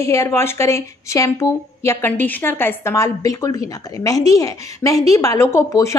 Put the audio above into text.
Hair wash करें, shampoo या conditioner का इस्तेमाल बिल्कुल भी ना करें। मेहंदी है, मेहंदी बालों को पोषण।